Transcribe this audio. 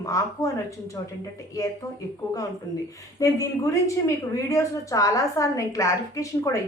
మాకు అని వచ్చిన చోట ఏంటంటే ఏత్వం ఎక్కువగా ఉంటుంది. నేను దీని గురించి మీకు వీడియోస్లో చాలాసార్లు నేను క్లారిఫికేషన్ కూడా.